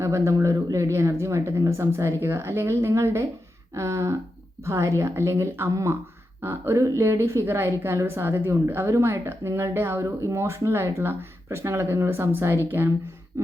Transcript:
ബന്ധമുള്ളൊരു lady എനർജിയുമായിട്ട് നിങ്ങൾ സംസാരിക്കുക. അല്ലെങ്കിൽ നിങ്ങളുടെ ഭാര്യ അല്ലെങ്കിൽ അമ്മ ഒരു ലേഡി ഫിഗർ ആയിരിക്കാനുള്ളൊരു സാധ്യതയുണ്ട്. അവരുമായിട്ട് നിങ്ങളുടെ ആ ഒരു ഇമോഷണൽ ആയിട്ടുള്ള പ്രശ്നങ്ങളൊക്കെ നിങ്ങൾ സംസാരിക്കാനും.